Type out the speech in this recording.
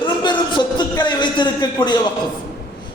பெரும் பெரும் சொத்துக்களை வைத்திருக்கக்கூடிய வக்ஃப்.